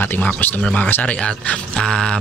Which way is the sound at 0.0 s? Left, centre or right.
Left.